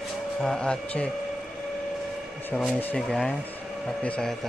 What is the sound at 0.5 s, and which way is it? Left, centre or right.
Speech, centre.